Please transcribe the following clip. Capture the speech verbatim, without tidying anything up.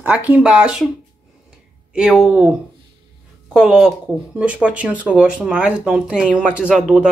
Aqui embaixo eu coloco meus potinhos que eu gosto mais. Então tem um matizador da